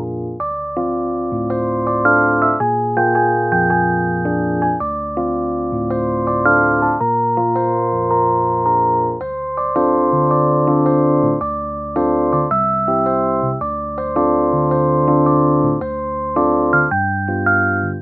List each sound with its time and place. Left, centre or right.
1.9 s music: centre
6.3 s music: centre
7.5 s music: centre
8.1 s music: centre
9.8 s electric piano: centre
10.9 s keyboard: centre
12.0 s music: centre
13.1 s keyboard: centre
14.1 s electric piano: centre
16.3 s music: centre